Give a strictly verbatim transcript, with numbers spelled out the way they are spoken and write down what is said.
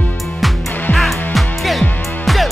I can do.